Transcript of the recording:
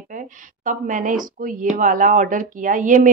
पे, तब मैंने इसको ये वाला ऑर्डर किया। ये।